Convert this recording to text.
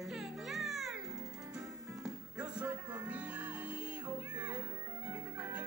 ¡Genial! Yo soy tu amigo fiel.